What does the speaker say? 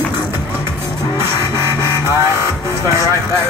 Alright, turn right back.